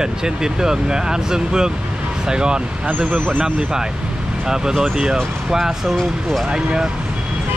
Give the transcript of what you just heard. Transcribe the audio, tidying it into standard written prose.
Trên tuyến đường An Dương Vương, Sài Gòn, An Dương Vương quận 5 thì phải. Vừa rồi thì qua showroom của anh.